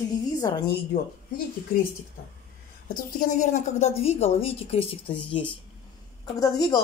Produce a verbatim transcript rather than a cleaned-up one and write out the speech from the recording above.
Телевизора не идет. Видите, крестик-то? Это тут я, наверное, когда двигала, видите, крестик-то здесь. Когда двигала,